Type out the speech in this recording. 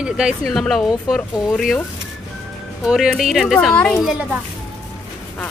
Guys, നമ്മൾ offer ഓറിയോന്റെ ഈ രണ്ട് സംഭവം.